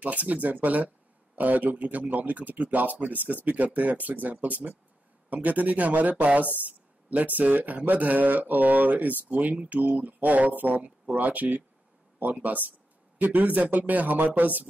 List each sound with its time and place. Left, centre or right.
0.0 s speech: right